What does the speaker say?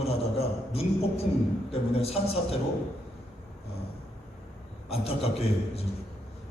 하다가 눈폭풍 때문에 산사태로 안타깝게 이제